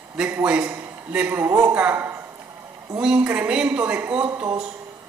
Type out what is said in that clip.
Después le provoca un incremento de costos.